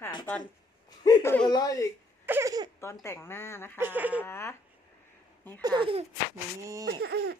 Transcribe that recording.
ค่ะ ตอน หัวเราะอีก ตอนแต่งหน้านะคะ นี่ค่ะ นี่